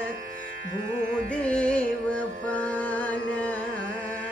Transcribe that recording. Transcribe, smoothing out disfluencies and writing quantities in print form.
Bhudeva Pala.